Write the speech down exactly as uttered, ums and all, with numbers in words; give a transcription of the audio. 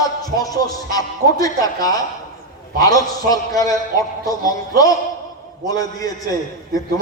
ছশো সাত কোটি টাকা ভারত সরকারের অর্থ মন্ত্রক বলে দিয়েছে যে।